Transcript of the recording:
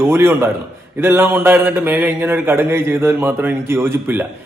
ജോലി ഉണ്ടായിരുന്നു. ഇതെല്ലാം ഉണ്ടായിരുന്നിട്ട് മേഘ ഇങ്ങനെ ഒരു കടുങ്കൈ ചെയ്തതിൽ മാത്രം എനിക്ക് യോജിപ്പില്ല.